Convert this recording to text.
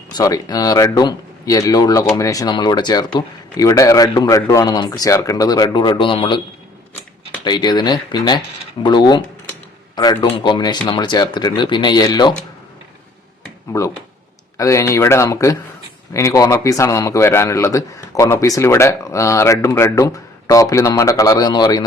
Sorry, റെഡും yellow ഉള്ള combination നമ്മളിവിടെ ചേർത്തു. ഇവിടെ റെഡും റെഡും ആണ് നമുക്ക് ചേർക്കേണ്ടത്. റെഡും റെഡും നമ്മൾ ടൈറ്റ് ചെയ്തതിന്. പിന്നെ ബ്ലൂവും റെഡും കോമ്പിനേഷൻ നമ്മൾ ചേർത്തിട്ടുണ്ട്. പിന്നെ യെല്ലോ ബ്ലൂ. അത് കഴിഞ്ഞ് ഇവിടെ നമുക്ക് ഇനി കോർണർ പീസാണ് നമുക്ക് വരാനുള്ളത്. കോർണർ പീസിൽ ഇവിടെ റെഡും റെഡും ടോപ്പിൽ നമ്മുടെ കളർ എന്ന് പറയുന്നത്.